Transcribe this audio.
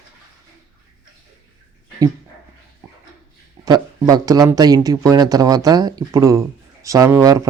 భక్తులంతా ఇంటికి పోయిన తర్వాత ఇప్పుడు స్వామివారు.